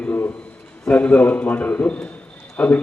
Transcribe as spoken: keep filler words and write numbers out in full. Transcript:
ಒಂದು ಸಾಧ್ಯತೆ ಅವತ್ತು ಮಾಡಿರೋದು. ಅದಕ್ಕೆ.